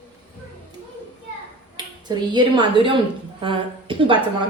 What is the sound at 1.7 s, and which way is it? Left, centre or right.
A woman's voice, centre.